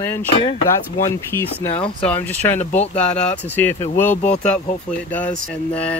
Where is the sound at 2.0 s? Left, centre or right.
Centre.